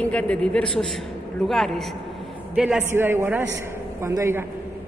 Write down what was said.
Vengan de diversos lugares de la ciudad de Huaraz cuando haya.